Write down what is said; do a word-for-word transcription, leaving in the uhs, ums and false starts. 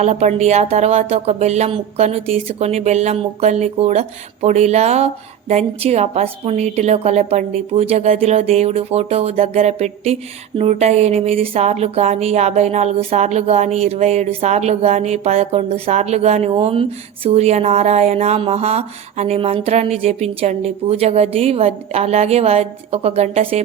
కలపండి. ఆ తర్వాత ఒక బెల్లం ముక్కను తీసుకొని బెల్లం ముక్కల్ని కూడా పొడిలా దంచి ఆ పసుపు నీటిలో కలపండి. పూజ గదిలో దేవుడు ఫోటో దగ్గర పెట్టి నూట ఎనిమిది సార్లు కానీ, యాభై నాలుగు సార్లు కానీ, ఇరవై ఏడు సార్లు కానీ, పదకొండు సార్లు కానీ ఓం సూర్యనారాయణ మహా అనే మంత్రాన్ని జపించండి. పూజ గది అలాగే ఒక గంట సేపు.